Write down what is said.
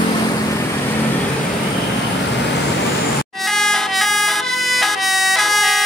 (no speech)